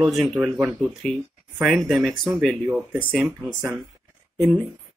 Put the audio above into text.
Close interval 1 to 3. Find the maximum value of the same function in